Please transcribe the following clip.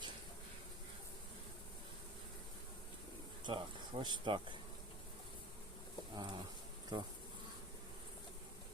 Так, ось так. Ага, то.